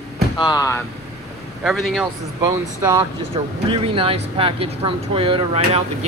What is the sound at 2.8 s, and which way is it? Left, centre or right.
Speech, centre.